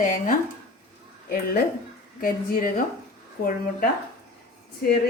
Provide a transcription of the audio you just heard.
തേങ്ങ, എള്ള്, കരിഞ്ജീരകം, കോഴിമുട്ട, ചെറിയ.